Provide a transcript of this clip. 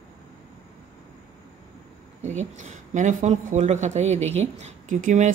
देखिए मैंने फ़ोन खोल रखा था, ये देखिए, क्योंकि मैं